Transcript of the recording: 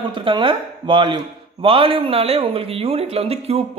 கொடுத்துருக்காங்க? வால்யூம். வால்யூம்னாலே உங்களுக்கு யூனிட்ல வந்து கியூப்.